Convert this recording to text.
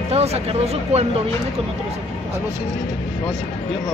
A Cardoso cuando viene con otros equipos. Ah, no, sí, no, así que pierda.